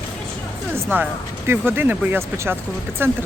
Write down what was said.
Не знаю, півгодини, бо я спочатку в Епіцентр.